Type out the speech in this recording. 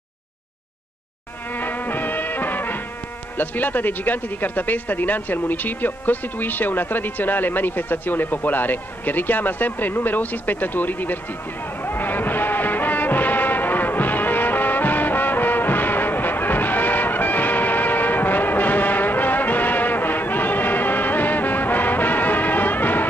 La sfilata dei giganti di cartapesta dinanzi al municipio costituisce una tradizionale manifestazione popolare che richiama sempre numerosi spettatori divertiti.